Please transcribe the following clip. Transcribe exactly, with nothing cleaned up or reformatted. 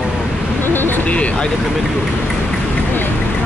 Today I recommend you.